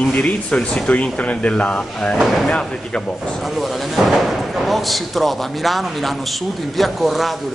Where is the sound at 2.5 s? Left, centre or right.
Centre.